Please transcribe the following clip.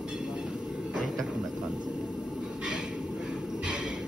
贅沢な感じ。